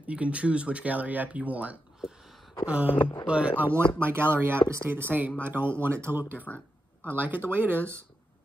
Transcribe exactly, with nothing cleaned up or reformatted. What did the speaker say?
You can choose which gallery app you want. Um, but I want my gallery app to stay the same. I don't want it to look different. I like it the way it is.